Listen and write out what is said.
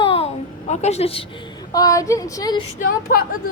Arkadaşlar, ağacın içine düştü ama patladı.